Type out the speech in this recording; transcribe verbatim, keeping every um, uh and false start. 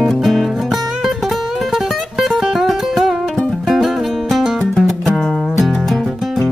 (no speech)